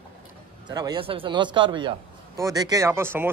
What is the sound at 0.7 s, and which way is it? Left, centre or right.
Speech, centre.